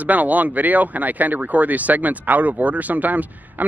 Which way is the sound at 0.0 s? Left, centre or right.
Right.